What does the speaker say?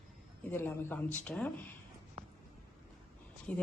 இது எல்லாமே காமிச்சிட்டேன். இது.